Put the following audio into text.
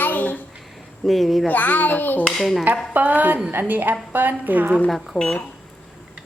นี่มีแบบยิงบาร์โค้ดด้วยนะ แอปเปิลอันนี้แอปเปิล ปืนยิงบาร์โค้ด